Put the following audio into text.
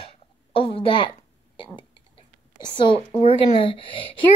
Of that. So we're gonna here.